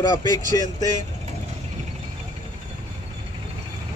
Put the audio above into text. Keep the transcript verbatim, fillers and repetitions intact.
ಅಪೇಕ್ಷೆಯಂತೆ.